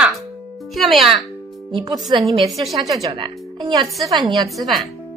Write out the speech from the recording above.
听到没有啊？你不吃，你每次就瞎叫叫的。哎，你要吃饭，你要吃饭。